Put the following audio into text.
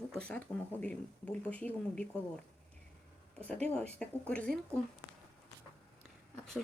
Посадку мого бульбофілуму біколор. Посадила ось таку корзинку. Абсолютно.